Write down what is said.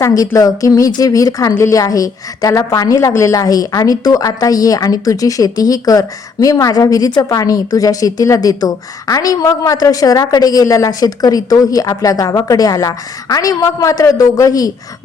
सांगितलं की मी जे विहीर खांदलेली आहे त्याला पाणी लागलेलं आहे आणि तू आता ये आणि तुझी शेतीही कर, मी माझ्या विहिरीचं पाणी तुझ्या शेतीला देतो. आणि मग मात्र शहराकडे गेलेला शेतकरी तोही आपल्या गावाकडे आला आणि मग मात्र दोघंही.